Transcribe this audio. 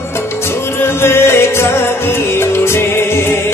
Urbe kangi une.